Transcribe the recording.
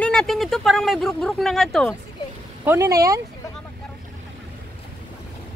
Kunin natin ito, parang may buruk-buruk na nga to. Kunin na yan?